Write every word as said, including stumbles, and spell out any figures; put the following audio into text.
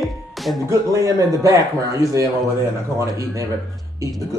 And the good lamb in the background. You see him over there in the corner eating every, eating the good.